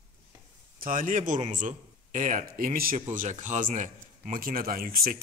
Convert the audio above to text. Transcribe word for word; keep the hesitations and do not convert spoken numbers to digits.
Tahliye borumuzu eğer emiş yapılacak hazne makineden yüksek.